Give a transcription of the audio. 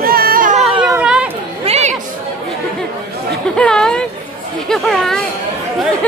Hello, you alright? Rich! Hello, you alright?